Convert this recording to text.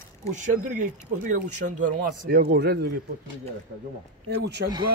Cu 100 liri chi pozzu pigghiari cu 100 euro, massimu? Io cu 100 chi pozzu pigghiari ccà, Giumà? Cu 100